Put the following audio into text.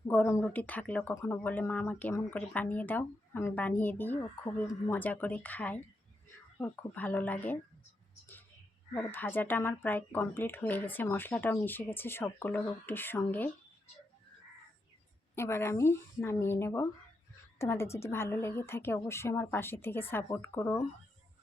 গরম রুটি থাকলেও কখনো বলে, মা আমাকে এমন করে বানিয়ে দাও, আমি বানিয়ে দিই। ও খুবই মজা করে খায়, ওর খুব ভালো লাগে। এবার ভাজাটা আমার প্রায় কমপ্লিট হয়ে গেছে, মশলাটাও মিশে গেছে সবগুলো রুটির সঙ্গে। এবার আমি নামিয়ে নেব। তোমাদের যদি ভালো লেগে থাকে অবশ্যই আমার পাশে থেকে সাপোর্ট করো।